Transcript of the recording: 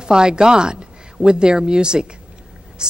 God with their music.